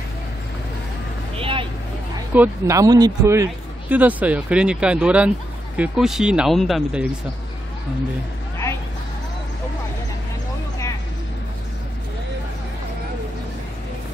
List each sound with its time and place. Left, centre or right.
1.4 s vehicle: right
2.3 s speech: centre